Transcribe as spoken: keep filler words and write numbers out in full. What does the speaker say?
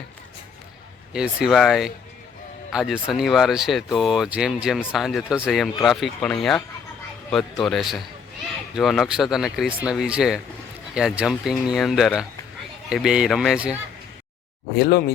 એ સિવાય આજે શનિવાર છે, તો જેમ જેમ સાંજ થશે એમ ટ્રાફિક પણ અહીંયા વધતો રહેશે. જો નક્ષત્ર અને કૃષ્ણવી છે એ આ જમ્પિંગની અંદર એ બે રમે છે. હેલો.